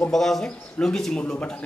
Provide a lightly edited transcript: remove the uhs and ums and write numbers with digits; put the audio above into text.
Ko bagage rek. Loo gis ci Modou Lo ba tax?